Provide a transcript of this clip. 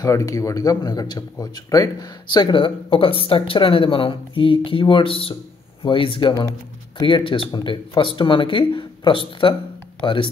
Third కీవర్డ్గా మనం ఇక్కడ చెప్పుకోవచ్చు, రైట్? సో ఇక్కడ ఒక స్ట్రక్చర్ అనేది మనం ఈ కీవర్డ్స్ వైజ్గా మనం క్రియేట్ చేసుకుంటే ఫస్ట్ మనకి ప్రస్తుత పరిస్థితి.